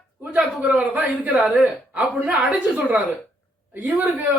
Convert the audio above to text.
கூச்சா தூக்குறவர் தான் இருக்கிறாரு அப்படின்னு அடிச்சு சொல்றாரு. இவருக்கு.